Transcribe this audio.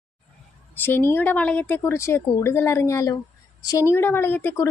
ശനിയുടെ വളയത്തെക്കുറിച്ച് കൂടുതൽ അറിഞ്ഞാലോ? ശനിയുടെ വളയത്തെക്കുറിച്ച്.